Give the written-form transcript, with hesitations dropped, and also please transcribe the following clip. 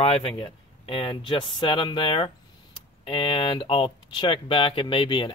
Driving it, and just set them there, and I'll check back in maybe an